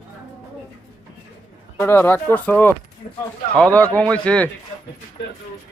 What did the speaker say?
রাগ করছো? খাওয়া দাওয়া কম হয়েছে।